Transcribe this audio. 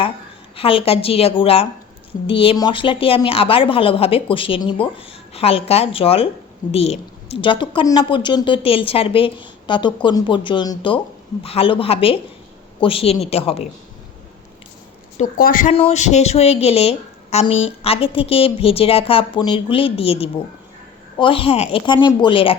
হালকা জিরা গুঁড়া দিয়ে মশলাটি আমি আবার ভালোভাবে কষিয়ে নিব হালকা জল দিয়ে। যতক্ষণ না পর্যন্ত তেল ছাড়বে ততক্ষণ পর্যন্ত ভালোভাবে কষিয়ে নিতে হবে। তো কষানো শেষ হয়ে গেলে আমি আগে থেকে ভেজে রাখা পনিরগুলি দিয়ে দিব। ও হ্যাঁ, এখানে বলে রাখি।